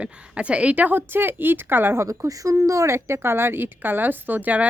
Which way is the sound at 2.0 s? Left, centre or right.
Right.